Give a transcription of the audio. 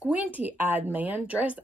Squinty-eyed man dressed